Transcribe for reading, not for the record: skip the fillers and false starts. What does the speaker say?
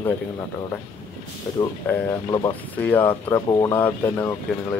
കാര്യങ്ങളാട്ടോ അവിടെ. ഒരു നമ്മൾ ബസ് യാത്ര പോണ തന്നെ നോക്കിയാൽ നിങ്ങൾ.